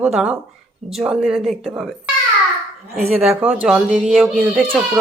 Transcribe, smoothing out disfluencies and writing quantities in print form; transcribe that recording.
দাঁড়াও, জল দিলে দেখতে পাবে। এই যে দেখো, জল দিয়ে দিয়েও কিন্তু দেখছো পুরো।